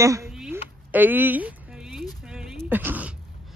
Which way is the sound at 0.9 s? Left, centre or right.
Centre.